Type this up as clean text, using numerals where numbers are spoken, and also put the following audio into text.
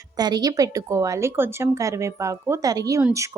తరిగి పెట్టుకోవాలి. కొంచెం కరివేపాకు తరిగి ఉంచుకోవాలి.